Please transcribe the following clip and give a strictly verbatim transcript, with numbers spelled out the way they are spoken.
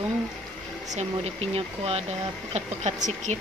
Saya mau dia punya kuah ada pekat-pekat sikit.